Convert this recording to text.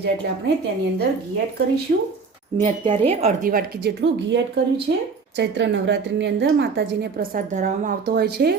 એટલે આપણે તેની અંદર ઘી એડ કરીશું. મેં અત્યારે અડધી વાટકી જેટલું ઘી એડ કર્યું છે. ચૈત્ર નવરાત્રિની અંદર માતાજીને પ્રસાદ ધરાવવામાં આવતો હોય છે.